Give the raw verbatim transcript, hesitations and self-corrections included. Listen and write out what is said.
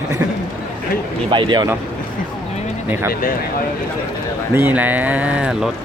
มีใบเดียวเนาะ นี่ครับ นี่แหละรถ